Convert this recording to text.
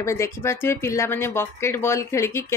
ଏବେ ଦେଖିପାରୁଥିବେ, ପିଲାମାନେ ବକେଟ୍ ବଲ୍ ଖେଳିକି।